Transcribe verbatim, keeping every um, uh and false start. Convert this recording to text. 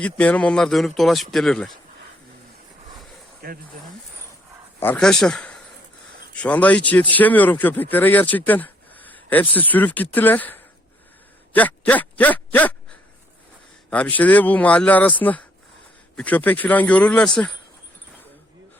Gitmeyelim, onlar dönüp dolaşıp gelirler. Gel biz dönelim. Arkadaşlar şu anda hiç yetişemiyorum köpeklere gerçekten. Hepsi sürüp gittiler. Gel gel gel gel. Ya bir şey değil, bu mahalle arasında bir köpek falan görürlerse.